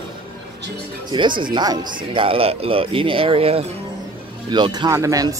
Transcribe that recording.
See, this is nice. You got a little eating area, little condiments.